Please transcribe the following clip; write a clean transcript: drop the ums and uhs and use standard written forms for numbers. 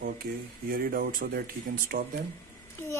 Okay, hear it out so that he can stop them? Yeah.